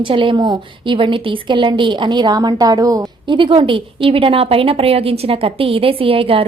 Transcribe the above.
ఈవిడ్ని తీసుకెళ్ళండి అని రామంటాడు. ఇదిగోండి, ఈవిడ నా పైన ప్రయోగించిన కత్తి ఇదే సిఐ గారు.